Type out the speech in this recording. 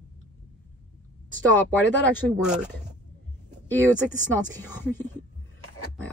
Stop. Why did that actually work? Ew, it's like the snot's getting on me. My